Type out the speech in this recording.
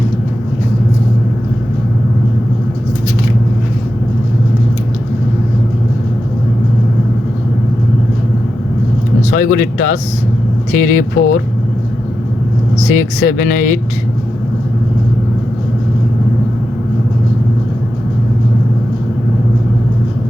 ছয় গুটির touch 3 4 6 7 8।